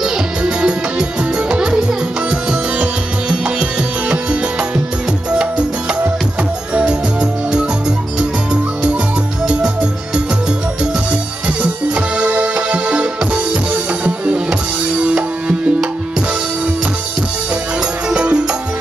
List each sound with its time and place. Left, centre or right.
0.0 s music: right
2.8 s music: right
6.9 s music: right
9.5 s music: right
11.4 s music: right
18.1 s music: right